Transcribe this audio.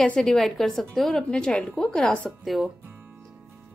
कैसे डिवाइड कर सकते हो और अपने चाइल्ड को करा सकते हो।